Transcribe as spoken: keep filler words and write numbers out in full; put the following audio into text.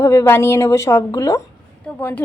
ভাবে বানিয়ে নেব সবগুলো। তো বন্ধু।